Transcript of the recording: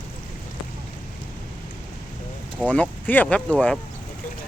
โหนกเพียบครับดูครับ